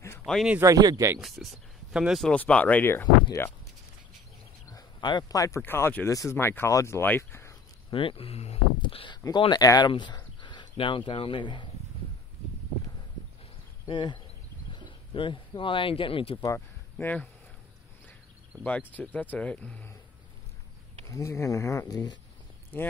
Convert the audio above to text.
All you need is right here, gangsters. Come to this little spot right here. Yeah. I applied for college here. This is my college life. Right? I'm going to Adams downtown maybe. Yeah. Well, that ain't getting me too far. Yeah. The bike's shit, that's all right. These are kind of hot, these. Yeah.